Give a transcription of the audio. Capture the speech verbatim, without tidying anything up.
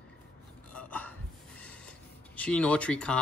Uh, Gene Autry.